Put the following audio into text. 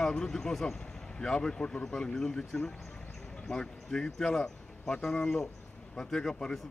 అభివృద్ధి కోసం 50 కోట్ల రూపాయల నిధులు తెచ్చిండ్రు. మన జగిత్యాల పట్టణంలో ప్రత్యేక పరిస్థితి.